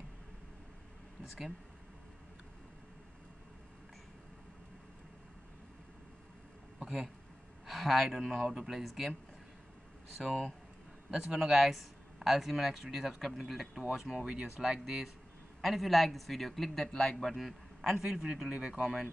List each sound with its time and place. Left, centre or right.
6.8 s a sound: centre
7.6 s speech: centre
10.1 s speech: centre
16.8 s speech: centre; by 18.9 s right